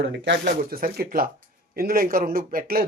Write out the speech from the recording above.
చూడండి, క్యాట్లాగ్ వచ్చేసరికి ఇట్లా. ఇందులో ఇంకా రెండు పెట్టలేదు.